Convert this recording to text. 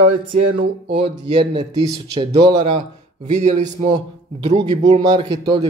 Je cijenu od 1000 dolara. Vidjeli smo drugi bull market ovdje.